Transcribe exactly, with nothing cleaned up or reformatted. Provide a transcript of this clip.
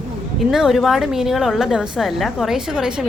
ഇന്ന് ഒരുപാട് മീനുകളുള്ള ദിവസമല്ല, കുറേശ്ശെ കുറേശ്ശെ.